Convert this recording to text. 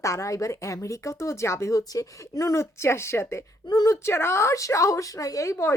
তারা এবার আমেরিকাতেও যাবে হচ্ছে নুনুচ্চার সাথে। নুনুচ্চার আর সাহস নাই এই বয়স।